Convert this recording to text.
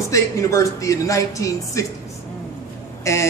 State University in the 1960s. And